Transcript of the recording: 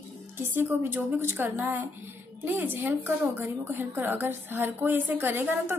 किसी को भी जो भी कुछ करना है प्लीज़ हेल्प करो, गरीबों को हेल्प करो। अगर हर कोई ऐसे करेगा ना तो।